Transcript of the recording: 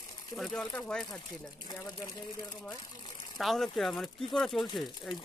কিন্তু জলটা ভয়ে খাচ্ছি না যে আবার জল খেয়ে যদি এরকম হয়। তাহলে মানে কি করে চলছে এই?